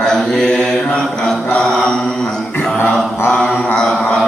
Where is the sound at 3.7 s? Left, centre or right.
Centre.